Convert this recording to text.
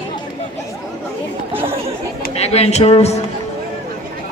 Backbenchers.